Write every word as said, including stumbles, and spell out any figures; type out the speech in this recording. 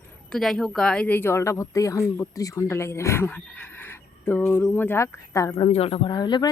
তো যাই হোক গাইজ, এই জলটা ভরতেই এখন বত্রিশ ঘন্টা লেগে যাবে আমার। তো রুমও যাক, তারপর আমি জলটা ভরা হলে পরে।